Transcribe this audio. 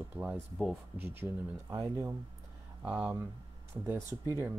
Supplies both jejunum and ileum. The superior